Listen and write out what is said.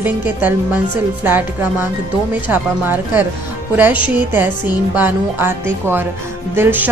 Building के तल मंजिल फ्लैट क्रमांक 2 में छापा मारकर कुरैशी, तहसीन बानू, आतिक और दिलशाद।